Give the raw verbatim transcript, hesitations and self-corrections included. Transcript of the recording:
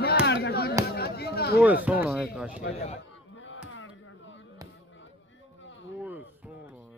ओए सोहना है काशी।